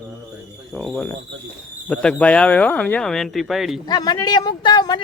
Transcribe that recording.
તો ભલે બતકભાઈ આવે હો, આમ આમ એન્ટ્રી પાડી. મંડળીએ મુકતા.